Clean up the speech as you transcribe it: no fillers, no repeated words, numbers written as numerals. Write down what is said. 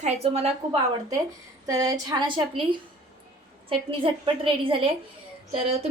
खायचो, मला खूप आवडते. तर छान अशी आपली चटणी झटपट रेडी झाली आहे. तर तुम्ही.